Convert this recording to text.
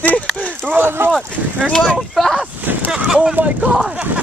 Run, run! You're so fast! Oh my god!